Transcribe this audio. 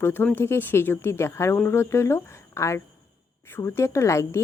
প্রথম থেকে শেষ অবধি দেখার অনুরোধ রইল। আর শুরুতে একটা লাইক দিয়ে।